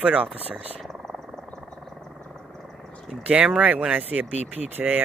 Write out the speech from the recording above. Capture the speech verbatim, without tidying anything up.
Foot officers. Damn right when I see a B P today,